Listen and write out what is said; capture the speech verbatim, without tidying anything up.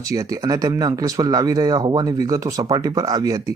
હતી અને તેમને અંકલેશ્વર લાવી રહ્યા હોવાની વિગતો સપાટી પર આવી હતી.